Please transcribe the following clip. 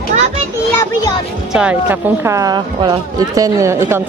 ใช่ขอบคุณค่ะ Voilà, Ethan est en